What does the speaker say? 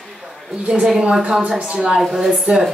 You can take it in what context you like, but let's do it.